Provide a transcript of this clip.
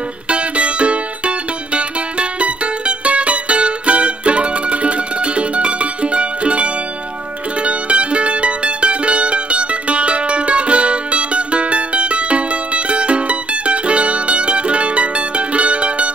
(no speech)